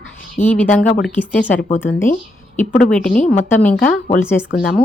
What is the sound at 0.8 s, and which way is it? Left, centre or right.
Speech, left.